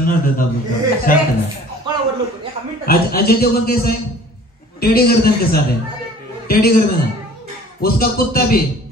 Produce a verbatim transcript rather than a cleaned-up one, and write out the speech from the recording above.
नरडं दाबून शांत रहा. पळावर लवकर एका मिनिटात. अज- अजय देवगन कैसा है? टेढ़ी गर्दन के साथ है, टेढ़ी गर्दन है। उसका कुत्ता भी।